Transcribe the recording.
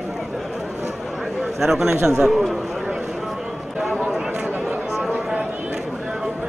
Sir ఒక నిమిషం sir.